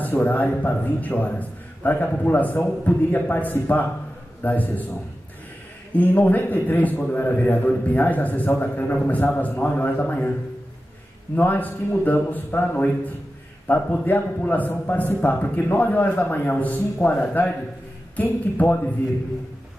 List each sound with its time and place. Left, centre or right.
0.1 s a man's voice: left
5.9 s a man's voice: left
11.3 s a man's voice: left